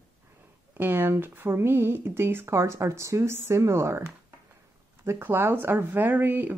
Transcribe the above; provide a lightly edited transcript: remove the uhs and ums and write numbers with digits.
And for me, these cards are too similar. The clouds are very,